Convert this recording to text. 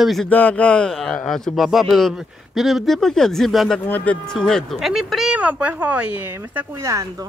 A visitar acá a su papá, pero ¿por qué siempre anda con este sujeto? Es mi primo, pues, oye, me está cuidando.